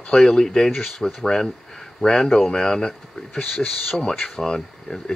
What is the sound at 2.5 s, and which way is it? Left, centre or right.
Speech, centre.